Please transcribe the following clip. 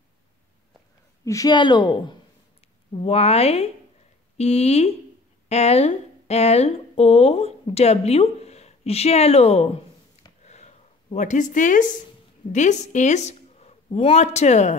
Yellow. Y E L L O W, yellow. What is this? This is water.